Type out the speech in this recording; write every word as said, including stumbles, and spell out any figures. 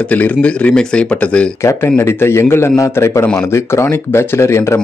இருந்து ரீமேக் செய்யப்பட்டது. கேப்டன் நடித்த எங்கள் அண்ணா திரைப்படமானது கிரானிக் பேச்சுலர் என்ற